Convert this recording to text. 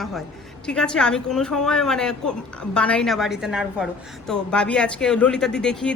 হয়, ঠিক আছে? আমি কোনো সময় মানে বানাই না বাড়িতে নাড়ু ফাড়ু। তো ভাবি আজকে ললিতাদি দেখিয়ে।